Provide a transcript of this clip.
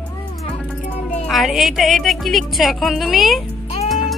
আর এইটা কি লিখছো এখন তুমি?